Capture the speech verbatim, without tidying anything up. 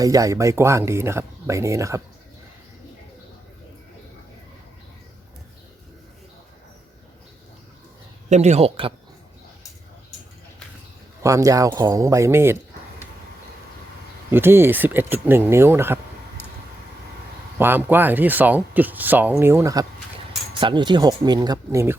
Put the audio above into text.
ใหญ่ใบกว้างดีนะครับ ใบนี้นะครับ เล่มที่หกครับ ความยาวของใบมีด อยู่ที่ สิบเอ็ดจุดหนึ่ง นิ้วนะครับ ความกว้างที่ สองจุดสอง นิ้วนะครับ สันอยู่ที่ หก มิลครับนี่มี